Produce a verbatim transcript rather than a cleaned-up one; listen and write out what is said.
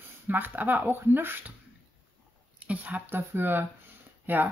Macht aber auch nichts. Ich habe dafür, ja,